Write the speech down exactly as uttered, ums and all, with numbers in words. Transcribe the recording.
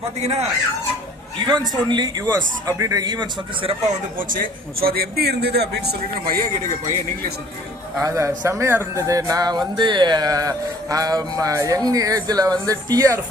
பார்த்தீங்கன்னா events only yours அப்படின்ற events வந்து சிறப்பாக வந்து போச்சு. ஸோ அது எப்படி இருந்தது அப்படின்னு சொல்லிட்டு நம்ம ஐயா கிட்ட கேட்போம். ஐயா, நீங்களே சொல்லுங்க. அது செம்மையாக இருந்தது. நான் வந்து யங் ஏஜில் வந்து டிஆர்.